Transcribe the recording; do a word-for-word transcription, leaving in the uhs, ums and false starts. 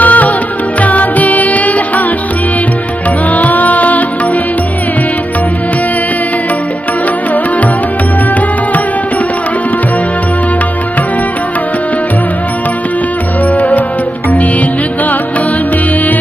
চাঁদের হাসির ভাগ পেয়েছে। নীল গগনে।